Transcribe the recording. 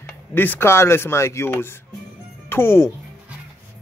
This cordless mic use two.